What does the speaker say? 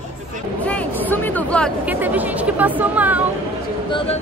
Gente, sumi do vlog porque teve gente que passou mal.